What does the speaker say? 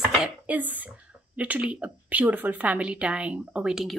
There is literally a beautiful family time awaiting you.